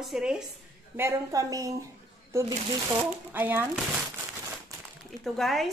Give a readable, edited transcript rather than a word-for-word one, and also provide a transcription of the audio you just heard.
Groceries. Meron kaming tubig dito. Ayan. Ito guys.